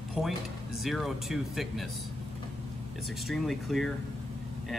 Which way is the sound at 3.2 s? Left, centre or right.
Centre.